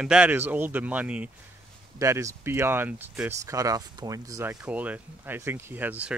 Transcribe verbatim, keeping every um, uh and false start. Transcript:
And that is all the money that is beyond this cutoff point, as I call it. I think he has a certain